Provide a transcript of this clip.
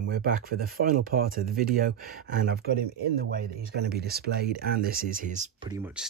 We're back for the final part of the video, and I've got him in the way that he's going to be displayed, and this is his pretty much